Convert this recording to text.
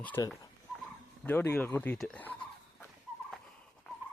ஜோடிகளை கூட்டிகிட்டு.